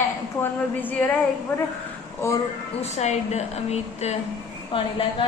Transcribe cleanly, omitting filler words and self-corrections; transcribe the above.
Phone में busy हो रहा है एक बार, और उस साइड अमित पानी लगा।